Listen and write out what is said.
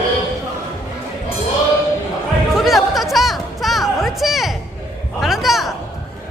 소빈아 붙어 차! 차! 옳지! 잘한다!